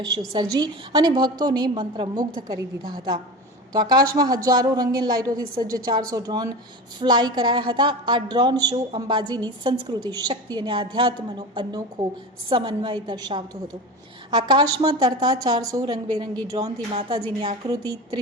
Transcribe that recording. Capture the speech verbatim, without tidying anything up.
દ્રશ્યો સર્જી અને ભક્તોને મંત્રમુગ્ધ કરી દીધા હતા. તો આકાશમાં હજારો રંગીન લાઇટોથી સજ્જ ચારસો ડ્રોન ફ્લાય કરાયા હતા. આ ડ્રોન શો અંબાજીની સંસ્કૃતિ, શક્તિ અને આધ્યાત્મનો અનોખો સમન્વય દર્શાવતો હતો. આકાશમાં તરતા ચારસો રંગબેરંગી ડ્રોનથી માતાજીની આકૃતિ.